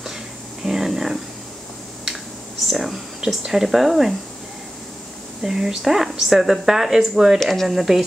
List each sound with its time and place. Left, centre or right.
0.7 s a sound: centre
2.7 s speech: centre
5.4 s speech: centre